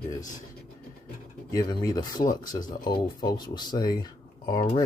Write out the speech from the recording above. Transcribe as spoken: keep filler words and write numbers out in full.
Is giving me the flux, as the old folks will say already.